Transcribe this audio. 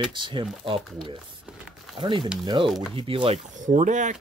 Mix him up with. I don't even know. Would he be like Hordak?